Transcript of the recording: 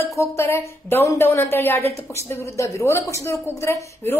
ಹೋಗ್ತಾರೆ, down down ಅಂತ ಹೇಳಿ ಆಡಳಿತ ಪಕ್ಷದ ವಿರುದ್ಧ ವಿರೋಧ ಪಕ್ಷದವರು ಕೂಗಿದ್ರೆ ವಿರೋಧ.